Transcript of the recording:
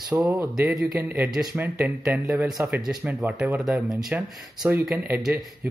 So there you can adjustment 10 levels of adjustment, whatever they mentioned. So you can adjust, you